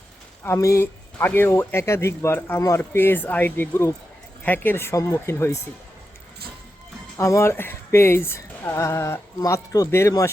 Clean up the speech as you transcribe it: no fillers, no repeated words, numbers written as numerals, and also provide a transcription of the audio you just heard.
আমি আগেও একাধিকবার আমার page ID group হ্যাকের সম্মুখীন হয়েছি। আমার পেজ মাত্র 1.5 মাস।